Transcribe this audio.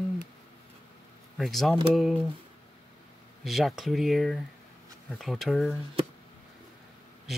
Rick Zombo, Jacques Cloutier, or Cloutier,